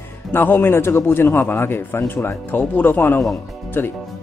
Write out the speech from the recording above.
那后面的这个部件的话，把它给翻出来，头部的话呢，往这里。